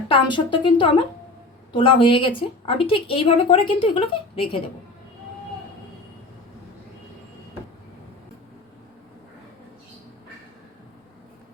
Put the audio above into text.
একটা আমসত্ত্ব কিন্তু আমার তোলা হয়ে গেছে। আমি ঠিক এইভাবে করে কিন্তু এগুলোকে রেখে দেবো।